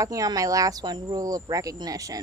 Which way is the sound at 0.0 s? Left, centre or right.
Right.